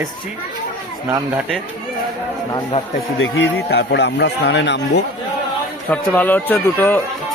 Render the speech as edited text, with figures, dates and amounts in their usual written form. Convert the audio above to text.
এসছি স্নান ঘাটে, স্নান ঘাটটা একটু দেখিয়ে দিই, তারপর আমরা স্নানে নামবো। সবচেয়ে ভালো হচ্ছে দুটো।